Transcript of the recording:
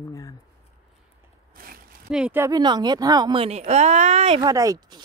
งาน นี่จ้าพี่น้อง เห็ดเฮามื้อนี้ เอ้ย พอได้